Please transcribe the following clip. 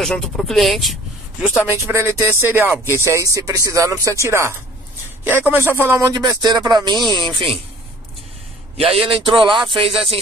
Junto pro cliente, justamente para ele ter esse serial, porque esse aí, se precisar, não precisa tirar. E aí começou a falar um monte de besteira pra mim, enfim. E aí ele entrou lá, fez essa.